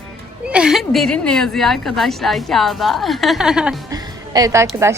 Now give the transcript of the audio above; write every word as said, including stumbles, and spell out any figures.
Derin ne yazıyor arkadaşlar kağıda? Evet arkadaşlar.